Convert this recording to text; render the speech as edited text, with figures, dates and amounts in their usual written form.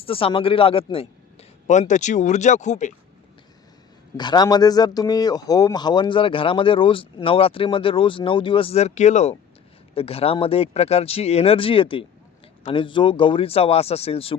सामग्री लागत नाही, पण त्याची ऊर्जा खूप आहे. घरामध्ये जर तुम्ही होम हवन जर घरामध्ये रोज नवरात्रीमध्ये रोज 9 दिवस जर केलं तर घरामध्ये एक प्रकारची एनर्जी येते आणि जो गौरीचा वास असेल.